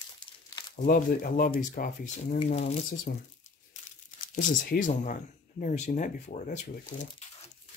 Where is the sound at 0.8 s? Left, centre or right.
Left.